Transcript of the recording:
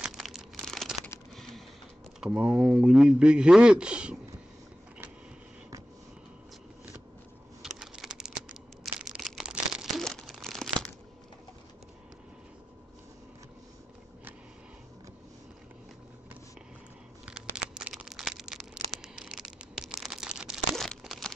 Come on, we need big hits.